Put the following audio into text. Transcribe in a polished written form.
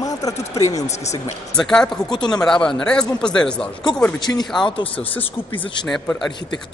Matra tudi premiumski segment. Zakaj pa kako to nameravajo narediti, bom pa zdaj razložil. Tako kot pri večini avtov se vse skupaj začne pri arhitekturi.